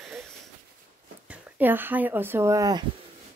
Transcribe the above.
Ja, hei, og så.